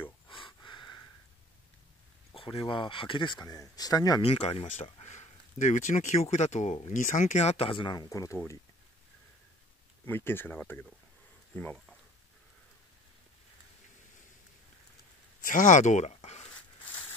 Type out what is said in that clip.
これはハケですかね。下には民家ありました。で、うちの記憶だと2、3軒あったはずなの、この通り。もう1軒しかなかったけど、今は。さあ、どうだ。